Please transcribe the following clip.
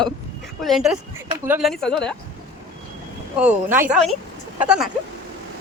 फुल entrance फुलं बिलांनी सजवलं. हो नाही जा वहिनी, खतरनाक.